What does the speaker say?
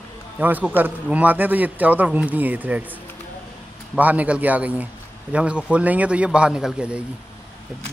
जब हम इसको कर घुमाते हैं तो ये चारों तरफ घूमती हैं, ये थ्रेड्स बाहर निकल के आ गई हैं। जब हम इसको खोल लेंगे तो ये बाहर निकल के आ जाएगी।